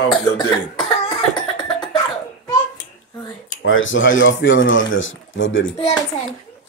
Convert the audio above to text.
No Diddy. All right, so how y'all feeling on this? No Diddy. 3 out of 10.